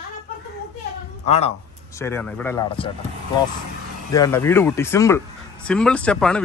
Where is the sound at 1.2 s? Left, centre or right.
Centre.